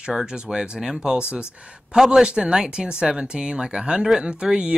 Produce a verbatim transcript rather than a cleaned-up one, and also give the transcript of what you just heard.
Charges, Waves, and Impulses, published in nineteen seventeen, like a hundred and three years.